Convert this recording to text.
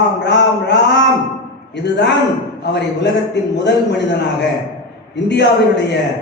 ராம் ராம். இதுதான் அவரை உலகத்தின் முதல் மனிதனாக, இந்தியாவினுடைய